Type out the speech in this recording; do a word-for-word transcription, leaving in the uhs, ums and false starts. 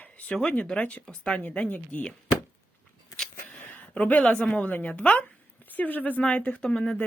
Сьогодні, до речі, останній день, як діє. Робила замовлення два. Всі вже ви знаєте, хто мене.